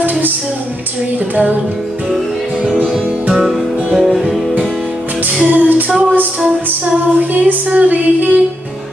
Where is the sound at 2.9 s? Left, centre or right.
Right.